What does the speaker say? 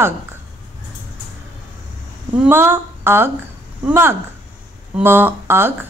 Ug. M ug mug. M ug.